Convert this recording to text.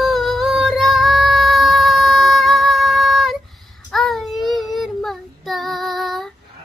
Air mata.